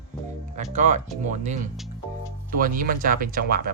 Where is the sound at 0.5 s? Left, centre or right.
Right.